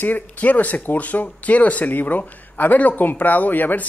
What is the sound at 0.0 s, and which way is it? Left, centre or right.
Speech, left.